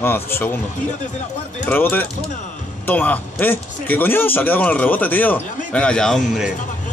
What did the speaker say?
Ah, segundo. Rebote. Toma. ¿Eh? ¿Qué coño? Se ha quedado con el rebote, tío. Venga ya, hombre.